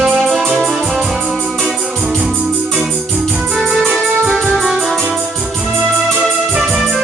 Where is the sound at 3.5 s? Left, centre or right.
Centre.